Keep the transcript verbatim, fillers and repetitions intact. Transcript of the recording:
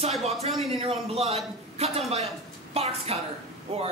Sidewalk, drowning in your own blood, cut down by a box cutter, or